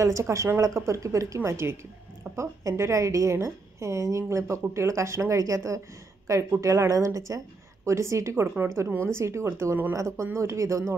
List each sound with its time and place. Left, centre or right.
0.0 s a woman's voice: right